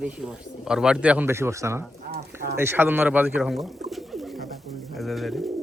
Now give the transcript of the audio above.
বেশি বসছে। ওর বাড়িতে এখন বেশি বসছে না? এই সাদা নরের বাজি কিরকম গো? এই যে।